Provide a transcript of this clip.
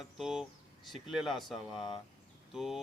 तो शिकलेला असावा, तो.